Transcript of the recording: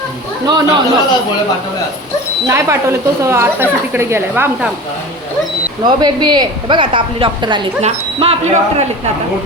No no no. गोळ्या पाठवल्या. नाही पाठवले. तो आत्ताशी तिकडे गेलाय. बाम थांब. नो बेबी, हे बघ, आता आपली डॉक्टर आलीत ना. मग आपली डॉक्टर आलीत ना आता.